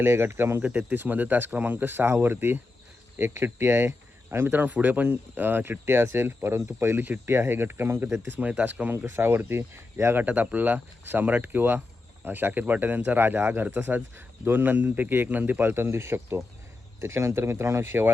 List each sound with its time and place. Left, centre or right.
0.0 s speech: right
8.4 s speech: centre